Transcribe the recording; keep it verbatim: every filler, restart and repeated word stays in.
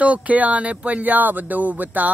دھوکھیاں نے پنجاب ڈوبتا۔